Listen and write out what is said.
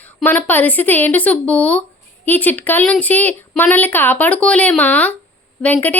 మన పరిస్థితి ఏంటి సుబ్బు? ఈ చిట్కాల నుంచి మనల్ని కాపాడుకోలేమా?